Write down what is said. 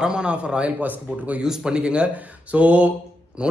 தரமான offer Royal பாஸ்க்கு போட்டிருக்கோம், யூஸ் பண்ணிக்கோங்க. ஸோ.